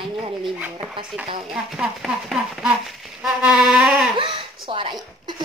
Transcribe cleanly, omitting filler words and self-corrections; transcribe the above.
Ini hari libur, pasti tahu ya. Suaranya.